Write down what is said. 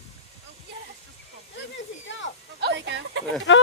Oh, yeah. There's a dog. Oh, there you go.